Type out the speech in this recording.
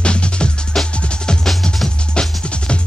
(no speech)